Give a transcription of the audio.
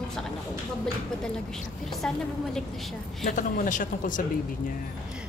Sa kanya kung babalik pa talaga siya. Pero sana bumalik na siya. Natanong mo na siya tungkol sa baby niya.